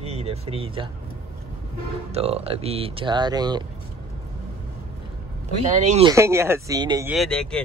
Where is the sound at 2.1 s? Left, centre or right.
Right.